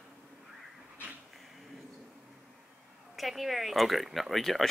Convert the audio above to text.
Ik zou het niet meer weten. Oké, nou weet je, als